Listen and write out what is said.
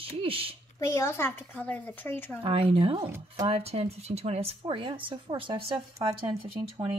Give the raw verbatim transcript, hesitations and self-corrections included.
Sheesh. But you also have to color the tree trunk. I know. five, ten, fifteen, twenty. That's four, yeah. So four. So I have stuff five, ten, fifteen, twenty.